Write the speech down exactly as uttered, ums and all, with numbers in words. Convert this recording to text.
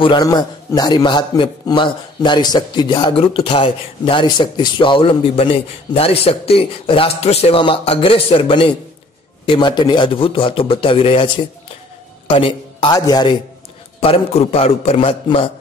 પુરાણમાં નારી મહાત્મ્યમાં નારી શક્તિ જાગૃત થાય, નારી શક્તિ સ્વાવલંબી બને, નારી શક્તિ રાષ્ટ્ર સેવામાં અગ્રેસર બને એ માટેની અદ્ભુત વાતો બતાવી રહ્યા છે. અને આ જ્યારે પરમ કૃપાળુ પરમાત્મા.